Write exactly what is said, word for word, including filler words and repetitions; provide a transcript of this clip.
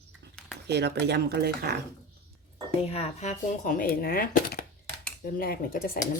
โอเคเราไปยำกันเลยค่ะ นี่ค่ะผ้ากุ้งของแม่เอ๋นะ เริ่มแรกเนี่ยก็จะใส่น้ำ